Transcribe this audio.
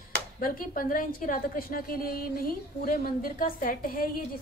बल्कि 15 इंच के राधा कृष्णा के लिए ही नहीं, पूरे मंदिर का सेट है ये।